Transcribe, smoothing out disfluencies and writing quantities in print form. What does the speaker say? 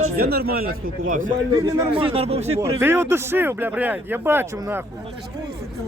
Я нормально спілкувався. Ти ненормально. Всіх Ти його душив, бля, блядь, я бачив нахуй.